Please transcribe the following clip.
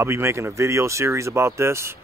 I'll be making a video series about this.